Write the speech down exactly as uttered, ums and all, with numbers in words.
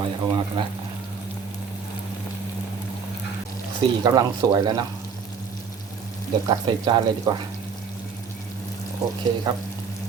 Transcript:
เอามากันละ สีกำลังสวยแล้วเนาะ เดี๋ยวตักใส่จานเลยดีกว่า โอเคครับ